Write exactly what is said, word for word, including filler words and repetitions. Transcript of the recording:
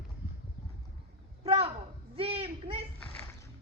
Право, зімкнись!